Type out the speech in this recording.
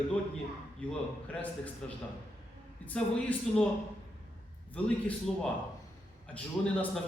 Напередодні його хресних страждань. І це воістину великі слова, адже вони нас навчають.